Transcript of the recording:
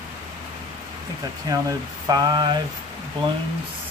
I think I counted 5 blooms.